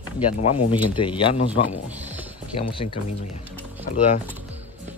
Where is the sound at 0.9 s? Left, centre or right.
Centre.